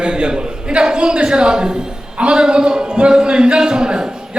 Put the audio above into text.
এটা কোন দেশের রাজনীতি? আমাদের মতো উপরে কোনো ইনজাংশন নাই।